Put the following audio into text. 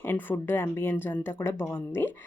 And food ambience అంతా కూడా బాగుంది.